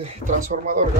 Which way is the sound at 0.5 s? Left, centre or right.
Centre.